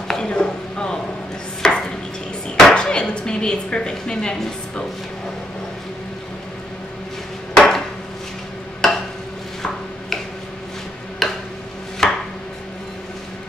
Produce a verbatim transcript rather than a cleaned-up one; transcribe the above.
It'll, oh, this is gonna be tasty. Actually, it looks, maybe it's perfect. Maybe I misspoke.